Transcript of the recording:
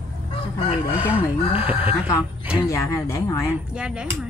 Chắc thôi để chén miệng đó. Hả con? Ăn giờ hay là để ngồi ăn? Dạ để ngồi.